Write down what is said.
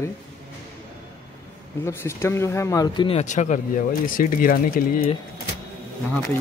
मतलब सिस्टम जो है मारुति ने अच्छा कर दिया हुआ है। ये सीट गिराने के लिए ये यहाँ पे।